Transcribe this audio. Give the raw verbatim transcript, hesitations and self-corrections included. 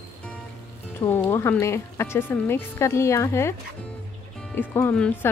तो हमने अच्छे से मिक्स कर लिया है। इसको हम।